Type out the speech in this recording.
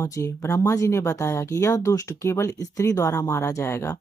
पहुंचे। ब्रह्मा जी ने बताया कि यह दुष्ट केवल स्त्री द्वारा मारा जाएगा।